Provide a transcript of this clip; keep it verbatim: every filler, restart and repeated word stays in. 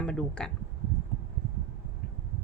มาดูกัน